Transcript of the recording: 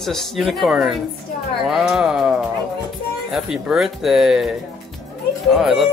This unicorn. Star. Wow. Happy birthday. Oh, I love